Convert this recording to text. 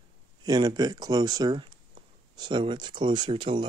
In a bit closer, so it's closer to level.